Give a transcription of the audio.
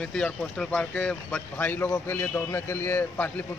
समिति और postal park के भाई लोगों के लिए दौड़ने के लिए पाटलिपुत्र।